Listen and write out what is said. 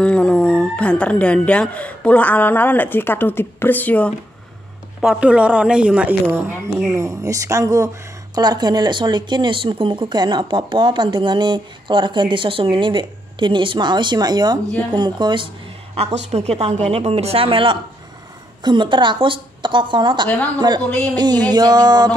Ngono, banter ndandang puluh alon-alon nek dikadung dibres yo. Padha lorone ya, Mak, yo. Ngono lho. Wis kanggo keluargane Lek Solikin ya muga-muga gak enak apa-apa pandongane keluarga Desa Sumini mbek Deni Ismail wis ya, Mak, yo. Muga-muga wis aku sebagai tanggane pemirsa melok gemeter, aku wis teko kono tak Memang nutuli mikire iya. ning kono.